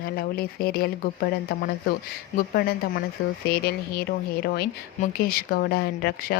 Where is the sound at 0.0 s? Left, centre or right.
Left.